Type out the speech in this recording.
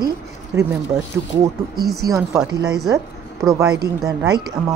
Remember to go too easy on fertilizer, providing the right amount.